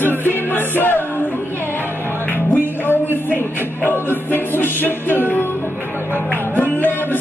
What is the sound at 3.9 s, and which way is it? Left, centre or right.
Music, left.